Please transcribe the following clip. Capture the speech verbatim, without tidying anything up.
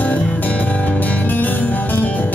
(no speech)